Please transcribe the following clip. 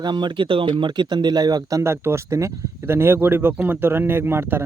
ಮಡ್ಕಿ ತಗೊಂಡ್ ಮಡ್ಕಿ ತಂದಿಲ್ಲ, ಇವಾಗ ತಂದಾಗ ತೋರಿಸ್ತೀನಿ ಇದನ್ನು ಹೇಗೆ ಹೊಡಿಬೇಕು ಮತ್ತು ರನ್ ಹೇಗೆ ಮಾಡ್ತಾರೆ.